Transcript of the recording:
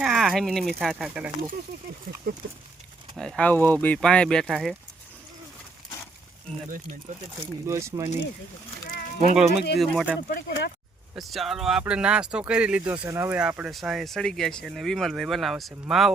આ હેમી નેમી થા થા કરે બહુ. હાવ હાવ બે પાસે બેઠા છે. દોશમની ભૂંગળો મૂકી દીધો મોટા. ચાલો, આપણે નાસ્તો કરી લીધો છે ને હવે આપણે સાહે સડી ગયા છે અને વિમલભાઈ બનાવે છે માવો.